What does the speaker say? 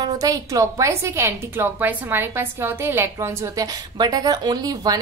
होता है, एक क्लॉकवाइज एक एंटी क्लॉकवाइज हमारे पास क्या होते हैं, इलेक्ट्रॉन्स होते हैं। बट अगर ओनली वन